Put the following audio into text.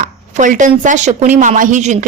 फलटणचा शकुनी मामाही जिंकला.